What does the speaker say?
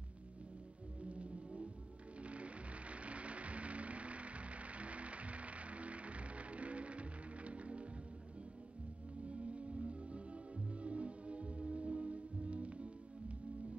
(no speech)